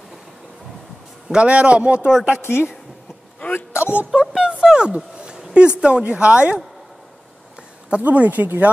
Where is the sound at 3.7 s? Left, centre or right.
Left.